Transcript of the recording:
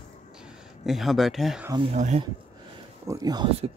यहाँ बैठे हैं, हम यहाँ हैं और यहाँ से।